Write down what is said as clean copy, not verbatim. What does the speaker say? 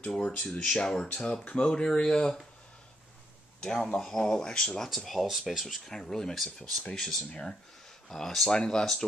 Door to the shower tub commode area. Down the hall, actually lots of hall space, which kind of really makes it feel spacious in here. Sliding glass door.